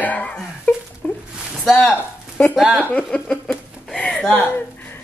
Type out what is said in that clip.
Stop. Stop. Stop.